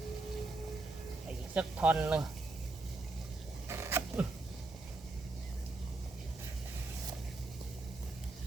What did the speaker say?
อีกสักท่อนหนึ่ง